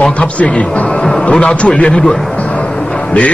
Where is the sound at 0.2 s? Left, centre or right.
Left.